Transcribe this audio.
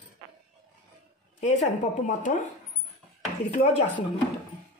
వేసాను పప్పు మొత్తం. ఇది క్లోజ్ చేస్తున్నాను అన్నమాట.